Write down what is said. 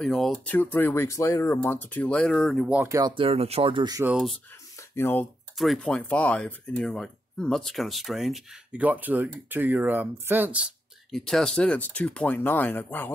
2-3 weeks later, a month or two later, and you walk out there and the charger shows, 3.5, and you're like, that's kind of strange. You go out to your fence, you test it, it's 2.9. Like, wow,